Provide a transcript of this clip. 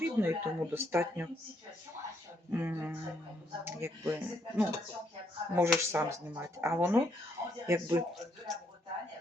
І тому достатньо, якби, ну, можеш сам знімати. А воно якби.